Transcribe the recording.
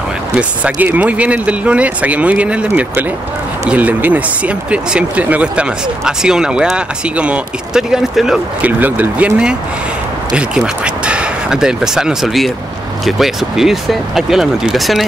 Me saqué muy bien el del lunes, saqué muy bien el del miércoles y el del viernes siempre, siempre me cuesta más. Ha sido una weá así como histórica en este vlog, que el vlog del viernes es el que más cuesta. Antes de empezar, no se olvide que puede suscribirse, activar las notificaciones.